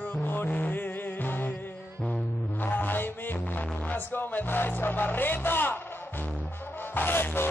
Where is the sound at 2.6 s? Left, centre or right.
Left.